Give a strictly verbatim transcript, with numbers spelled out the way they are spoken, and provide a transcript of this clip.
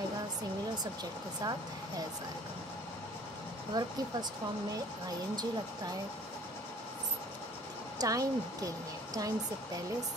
आएगा, singular subject के साथ हैज़ आएगा। वर्ब की फर्स्ट फॉर्म में I N G लगता है। टाइम के लिए, टाइम से पहले।